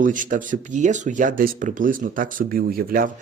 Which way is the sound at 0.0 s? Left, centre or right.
Right.